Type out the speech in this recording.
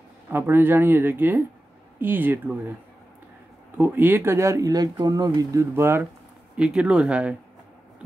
આપણે જાણીએ છીએ કે ઈ જેટલો છે. તો 1000 ઇલેક્ટ્રોનનો વિદ્યુત ભાર એ કેટલો થાય?